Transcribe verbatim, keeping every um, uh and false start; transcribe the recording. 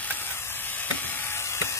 (no speech)